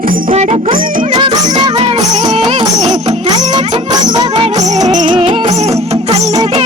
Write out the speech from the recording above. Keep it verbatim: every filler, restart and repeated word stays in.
വടക്കുന്ന് വന്നവളെ, നല്ലച്ഛൻ പൊന്മകളെ, കല്ല്.